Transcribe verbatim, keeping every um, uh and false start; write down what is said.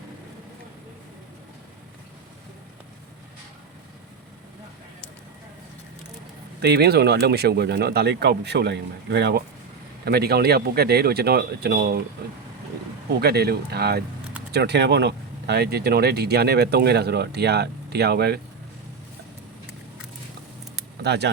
တေပင်းဆိုတော့အလုံးမရှုပ်ဘူးဗျာနော်။ဒါလေးကောက်ပြီးဖြုတ်လိုက်ရင်ပဲလွယ်တာပေါ့။ဒါပေမဲ့ဒီကောင်လေးကပိုကပ်တယ်လို့ကျွန်တော်ကျွန်တော်ပိုကပ်တယ်လို့ဒါကျွန်တော်ထင်တယ်ပေါ့နော်။ဒါကျွန်တော်လည်းဒီတရားနဲ့ပဲသုံးခဲ့တာဆိုတော့ဒီဟာဒီဟာကိုပဲအသာကြ။